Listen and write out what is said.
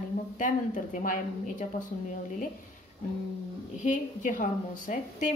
मग त्यानंतर ते याच्यापासून मिळवलेले हे जे हॉर्मोन्स आहेत ते.